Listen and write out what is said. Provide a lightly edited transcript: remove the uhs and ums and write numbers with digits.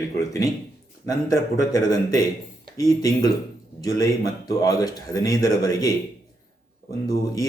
ಹೇಳ್ಕೊಳ್ತೀನಿ. ನಂತರ ಪುಟ ತೆರೆದಂತೆ ಈ ತಿಂಗಳು ಜುಲೈ ಮತ್ತು ಆಗಸ್ಟ್ 15ರವರೆಗೆ ಒಂದು ಈ.